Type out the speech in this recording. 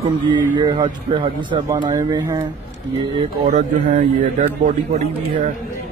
जी, ये हज पे हाजी साहबान आए हुए हैं। ये एक औरत जो है, ये डेड बॉडी पड़ी हुई है।